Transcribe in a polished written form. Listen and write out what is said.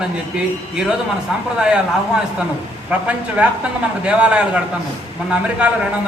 అని చెప్పి ఈరోజు మన సాంప్రదాయాలను ఆహ్వానిస్తున్నాం. ప్రపంచవ్యాప్తంగా మనకు దేవాలయాలు కడుతున్నాం. మొన్న అమెరికాలో 200.